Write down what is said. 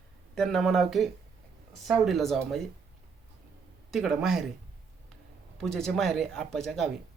त्यांना म्हणावं की सावडीला जावं, म्हणजे तिकडं माहेर आहे, पूजेचे माहेर आहे आप्पाच्या गावी.